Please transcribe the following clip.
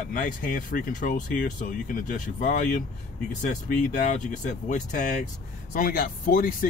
Nice hands-free controls here, so you can adjust your volume, you can set speed dials, you can set voice tags. It's only got 46